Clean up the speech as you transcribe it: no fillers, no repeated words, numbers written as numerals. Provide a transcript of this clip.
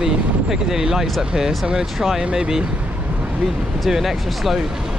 The Piccadilly lights up here, so I'm going to try and maybe do an extra slow.